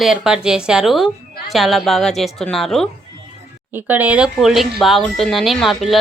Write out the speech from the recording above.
ఏర్పాటు చేశారు. చాలా బాగా చేస్తున్నారు. ఇక్కడ ఏదో కూల్ డ్రింక్ బాగుంటుందని మా పిల్లలు.